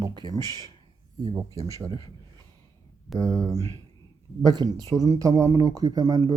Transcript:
Bok yemiş. İyi bok yemiş herif. Bakın sorunun tamamını okuyup hemen böyle.